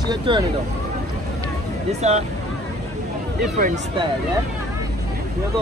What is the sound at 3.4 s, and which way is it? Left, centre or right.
Speech, right.